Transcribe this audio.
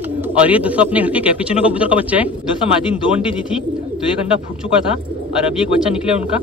और ये दोस्तों अपने घर के कैपेचिनो कबूतर का बच्चा है। दोस्तों मादिन 2 अंडे दी थी तो एक अंडा फूट चुका था और अभी एक बच्चा निकला उनका।